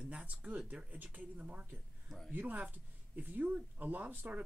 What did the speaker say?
And that's good. They're educating the market. Right. You don't have to, if you're a lot of startups.